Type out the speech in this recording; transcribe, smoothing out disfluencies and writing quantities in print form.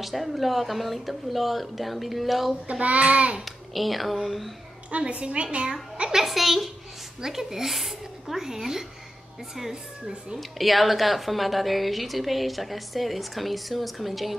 Watch that vlog. I'm gonna link the vlog down below. Goodbye. And I'm missing right now. I'm missing. Look at this. Look at my hand. This hand is missing. Y'all look out for my daughter's YouTube page. Like I said, it's coming soon. It's coming January.